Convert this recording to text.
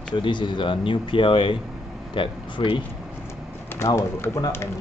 So this is a new PLA that free. Now I will open up and